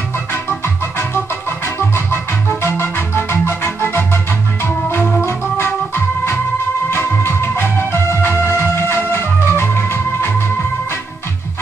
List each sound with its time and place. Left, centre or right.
2.6 s music: left
5.2 s organ: left
6.9 s music: left